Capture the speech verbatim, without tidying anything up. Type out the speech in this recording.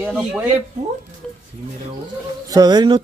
¿Y qué puto? Sí, mira vos. Saber y no.